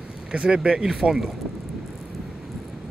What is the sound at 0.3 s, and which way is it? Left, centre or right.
Speech, right.